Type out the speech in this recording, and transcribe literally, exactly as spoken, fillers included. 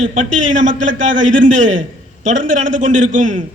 பட்டியலின மக்களுக்காக எதிர்ந்து தொடர்ந்து நடந்து கொண்டிருக்கும்.